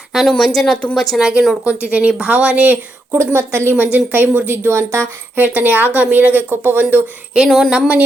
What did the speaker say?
ನಾನು ಮಂಜನ ತುಂಬ ಚೆನ್ನಾಗಿ ನೋಡ್ಕೊತಿದ್ದೇನೆ, ಭಾವನೆ ಕುಡ್ದ ಮತ್ತಲ್ಲಿ ಮಂಜನ ಕೈ ಮುರಿದಿದ್ದು ಅಂತ ಹೇಳ್ತಾನೆ. ಆಗ ಮೀನಾಗೆ ಕೋಪ ಬಂದು, ಏನೋ ನಮ್ಮ ಮನೆ.